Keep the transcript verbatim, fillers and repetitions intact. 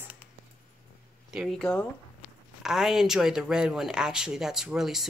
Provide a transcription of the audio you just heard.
There you go. I enjoy the red one, actually. That's really super.